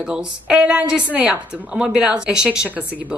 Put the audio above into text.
Eğlencesine yaptım ama biraz eşek şakası gibi.